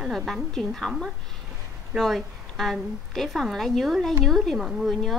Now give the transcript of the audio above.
Loại bánh truyền thống á. Rồi cái phần lá dứa thì mọi người nhớ.